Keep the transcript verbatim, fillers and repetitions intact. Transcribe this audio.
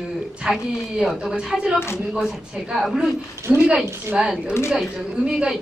자기의 어떤 걸 찾으러 가는 것 자체가 물론 의미가 있지만, 의미가 있죠. 의미가.